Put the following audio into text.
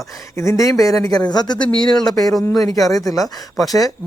ഇതിന്റെയും പേരെനിക്കറിയില്ല. സത്യത്തിൽ മീനുകളുടെ പേരൊന്നും എനിക്കറിയത്തില്ല. പക്ഷേ